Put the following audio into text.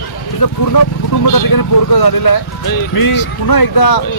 तिचं पूर्ण कुटुंब त्या ठिकाणी पोरकं झालेलं आहे. मी पुन्हा एकदा.